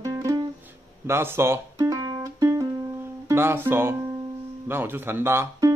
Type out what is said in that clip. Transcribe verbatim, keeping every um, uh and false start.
拉嗦，拉嗦，那我就弹拉。